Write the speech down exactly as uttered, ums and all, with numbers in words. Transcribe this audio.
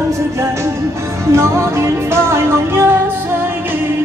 那段快樂一歲月。